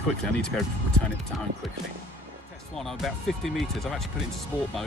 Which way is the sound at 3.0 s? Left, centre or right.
Centre.